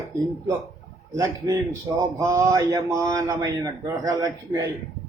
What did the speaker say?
ఇంట్లో లక్ష్మీ శోభాయమానమైన గృహలక్ష్మి అయి.